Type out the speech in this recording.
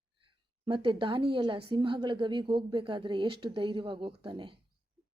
ಮತ್ತು ದಾನಿಯೇಲ ಸಿಂಹಗಳ ಗವಿಗೆ ಹೋಗಬೇಕಾದ್ರೆ ಎಷ್ಟು ಧೈರ್ಯವಾಗಿ ಹೋಗ್ತಾನೆ.